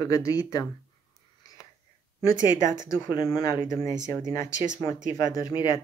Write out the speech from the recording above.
Făgăduită. Nu ți-ai dat Duhul în mâna lui Dumnezeu. Din acest motiv adormirea.